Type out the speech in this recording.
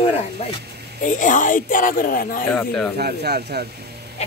ভাই, এই তেরা করে রাখেন। ছাড় ছাড় ছাড়।